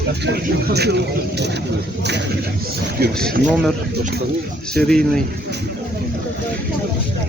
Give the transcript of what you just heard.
Ось номер серійний.